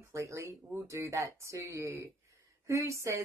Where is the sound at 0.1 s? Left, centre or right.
Right.